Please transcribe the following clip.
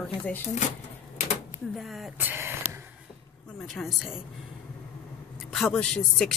Organization that, what am I trying to say, publishes